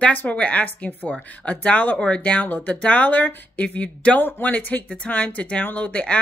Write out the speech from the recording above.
That's what we're asking for, a dollar or a download. The dollar, if you don't want to take the time to download the app.